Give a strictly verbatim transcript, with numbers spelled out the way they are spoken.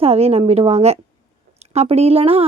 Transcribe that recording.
நம்பிடுவாங்க. அப்படி இல்லைன்னா.